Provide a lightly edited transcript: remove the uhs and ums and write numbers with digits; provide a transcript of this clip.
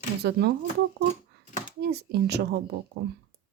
З одного боку і з іншого боку.